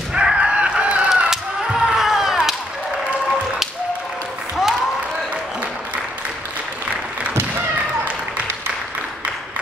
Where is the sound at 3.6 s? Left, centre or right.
Centre.